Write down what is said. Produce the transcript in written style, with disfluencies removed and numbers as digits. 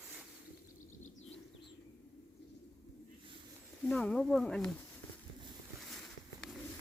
พี่น้องมาเบิ่งอันนี้